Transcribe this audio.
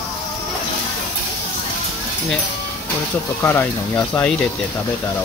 ね、これちょっと辛いの野菜入れて食べたら。